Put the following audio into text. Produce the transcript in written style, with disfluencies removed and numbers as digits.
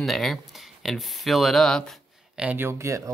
There and fill it up, and you'll get a